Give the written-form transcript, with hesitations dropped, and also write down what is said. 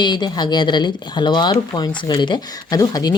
ಇದೆ. ಹಾಗೆ ಅದರಲ್ಲಿ ಹಲವಾರು ಪಾಯಿಂಟ್ಸ್ಗಳಿದೆ. ಅದು 15.